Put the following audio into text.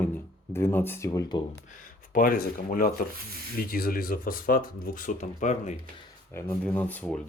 12 вольтовим. В парі з акумулятор літій залізофосфат 200 амперний на 12 вольт.